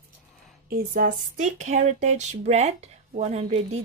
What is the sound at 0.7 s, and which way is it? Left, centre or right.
Speech, right.